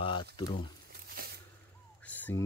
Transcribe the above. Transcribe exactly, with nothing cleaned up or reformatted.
Quatro, cinco.